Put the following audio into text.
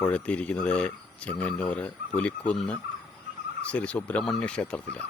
ഇപ്പോഴെത്തിയിരിക്കുന്നത് ചെങ്ങന്നൂർ പുലിക്കുന്ന് ശ്രീ സുബ്രഹ്മണ്യ ക്ഷേത്രത്തിലാണ്.